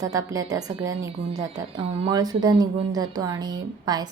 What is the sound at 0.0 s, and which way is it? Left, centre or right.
A woman's voice, centre.